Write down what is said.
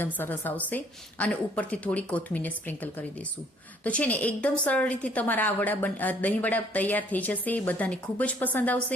સરસ આવશે અને ઉપરથી થોડી કોથમીરને સ્પ્રિંકલ કરી દઈશું. તો છે ને, એકદમ સરળ રીતે તમારા આ દહીં વડા તૈયાર થઈ જશે. બધાને ખૂબ જ પસંદ આવશે.